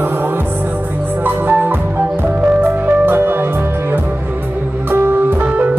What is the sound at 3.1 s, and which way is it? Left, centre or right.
Music, right.